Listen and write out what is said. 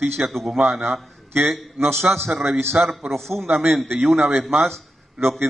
Justicia tucumana, que nos hace revisar profundamente y una vez más lo que